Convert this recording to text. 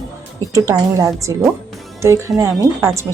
একটু টাইম লাগছিল। তো এখানে আমি 5।